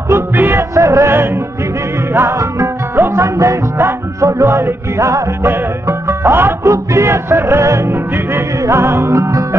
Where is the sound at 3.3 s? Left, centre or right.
Right.